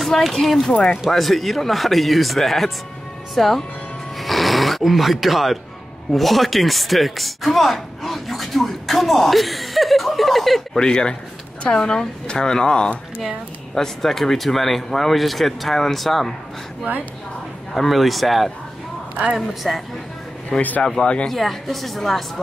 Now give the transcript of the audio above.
Is what I came for. Liza, you don't know how to use that. So? Oh my god. Walking sticks. Come on. You can do it. Come on. Come on. What are you getting? Tylenol. Tylenol? Yeah. That could be too many. Why don't we just get Tylenol some? What? I'm really sad. I'm upset. Can we stop vlogging? Yeah, this is the last vlog.